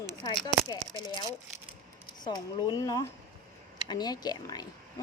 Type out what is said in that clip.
ทรายก็แกะไปแล้ว สองลุ้นเนาะ อันนี้แกะใหม่